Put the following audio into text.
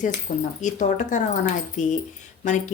చేసుకుందాం. ఈ తోటకూర అనేది మనకి.